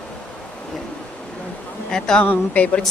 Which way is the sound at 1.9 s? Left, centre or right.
Centre.